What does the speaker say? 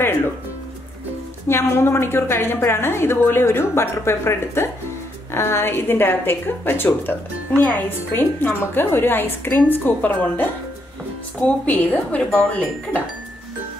ഉള്ളൂ. ഞാൻ 3 മണിക്കൂർ കഴിഞ്ഞപ്പോഴാണ് ഇതുപോലെ ഒരു ബട്ടർ പേപ്പർ എടുത്ത് ഇതിന്റെ അകത്തേക്ക് വെച്ചു കൊടുത്തത്. ഇനി ഐസ്ക്രീം നമുക്ക് ഒരു ice cream scooper കൊണ്ട് സ്കൂപ്പ് ചെയ്ത് ഒരു ബൗളിലേക്ക് ഇടാം.